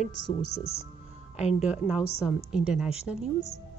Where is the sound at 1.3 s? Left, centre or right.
Left.